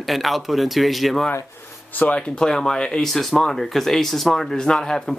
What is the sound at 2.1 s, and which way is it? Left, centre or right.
Speech, centre.